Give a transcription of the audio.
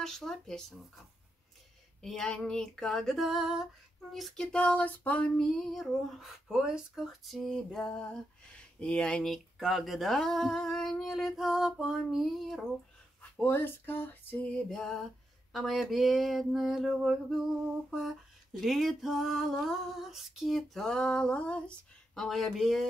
Шла песенка. Я никогда не скиталась по миру в поисках тебя. Я никогда не летала по миру в поисках тебя. А моя бедная любовь глупая летала, скиталась. А моя бедная